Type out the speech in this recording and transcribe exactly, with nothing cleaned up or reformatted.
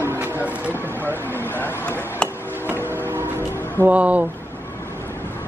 Have a big compartment in the back. Wow.